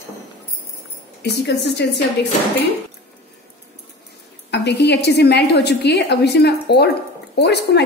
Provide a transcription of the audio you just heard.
इसकी कंसिस्टेंसी आप देख सकते हैं। अब देखिए ये अच्छे से मेल्ट हो चुकी है। अब इसे मैं और इसको।